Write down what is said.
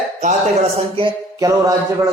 ಖಾತೆಗಳ ಸಂಖ್ಯೆ ಕೆಲವು ರಾಜ್ಯಗಳಲ್ಲಿ.